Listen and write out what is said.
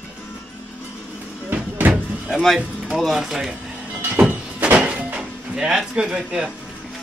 That might, hold on a second. Yeah, that's good right there.